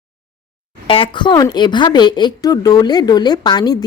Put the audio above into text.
এখন এভাবে একটু ডলে ডলে পানি।